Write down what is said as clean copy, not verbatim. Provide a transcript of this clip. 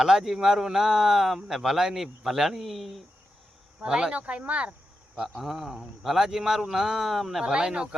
ભલાજી મારું નામ ને ભલાઈની ભલાણી. ભલાઈ નો ખાય માર. હા, ભલાજી મારું નામ ને ભલાઈનો.